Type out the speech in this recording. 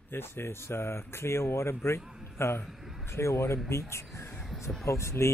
This is Clearwater Bridge, Clearwater Beach, supposedly.